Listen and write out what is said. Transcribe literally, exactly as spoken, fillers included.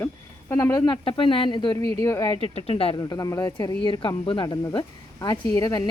അപ്പോൾ നമ്മൾ നട്ടപ്പോൾ ഞാൻ ഇതൊരു വീഡിയോ ആയിട്ട് ഇട്ടിട്ടുണ്ടായിരുന്നു കേട്ടോ. നമ്മൾ ചെറിയൊരു കമ്പ് നടുന്നത് ആ ചീര തന്നെ.